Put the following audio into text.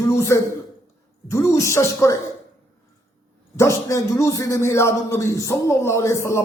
জুলুস শেষ করে জশ্নে জুলুস ঈদ মিলাদুন নবী সাল্লাল্লাহু আলাইহি সাল্লাম।